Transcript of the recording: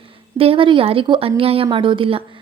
ದೇವರು ಯಾರಿಗೂ ಅನ್ಯಾಯ ಮಾಡೋದಿಲ್ಲ.